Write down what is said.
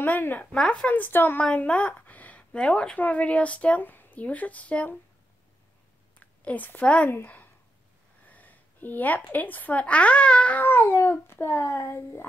My friends don't mind that. They watch my videos still. You should still. It's fun. Yep, it's fun. Ah, I love birds.